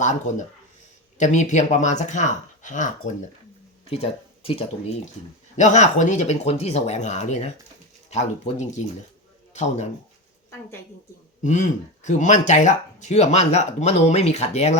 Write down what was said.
ล้านคนอ่ะ จะมีเพียงประมาณสักห้าคนน่ะ ที่จะตรงนี้จริงๆแล้วห้าคนนี้จะเป็นคนที่แสวงหาด้วยนะ ทางหลุดพ้นจริงๆนะเท่านั้น ตั้งใจจริง คือมั่นใจแล้วเชื่อมั่นแล้วมโนไม่มีขัดแย้งแล้ว